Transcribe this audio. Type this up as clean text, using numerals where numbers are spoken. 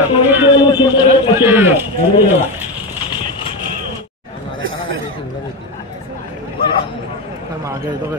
मागे.